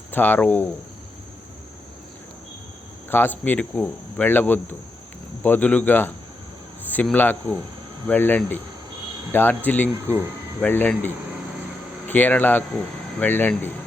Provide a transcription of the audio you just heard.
కాశ్మీర్కు వెళ్ళవద్దు, బదులుగా సిమ్లాకు వెళ్ళండి, డార్జిలింగ్కు వెళ్ళండి, కేరళకు వెళ్ళండి.